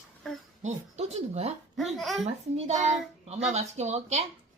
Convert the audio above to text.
또 주는 거야? 응, 고맙습니다. 엄마 맛있게 먹을게.